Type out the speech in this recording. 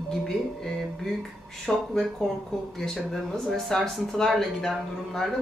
Gibi büyük şok ve korku yaşadığımız ve sarsıntılarla giden durumlarda.